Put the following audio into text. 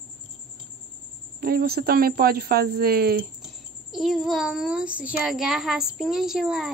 Aí você também pode fazer. E vamos jogar raspinhas de laranja.